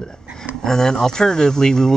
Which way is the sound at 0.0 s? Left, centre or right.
Centre.